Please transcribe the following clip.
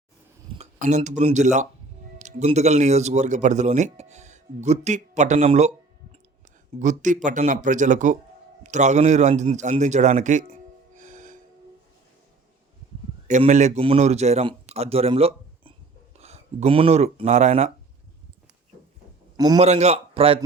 అనంతపురం జిల్లా గుంతకల్ నియోజకవర్గ పరిధిలోని గుత్తి పట్టణంలో గుత్తి పట్టణ ప్రజలకు త్రాగునీరు అందించడానికి ఎమ్మెల్యే గుమ్మనూరు జయరాం ఆధ్వర్యంలో గుమ్మనూరు నారాయణ ముమ్మరంగా ప్రయత్నం.